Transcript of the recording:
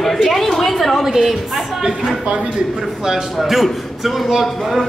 Danny wins at all the games. They couldn't find me, they put a flashlight on. Dude. Someone walked right up.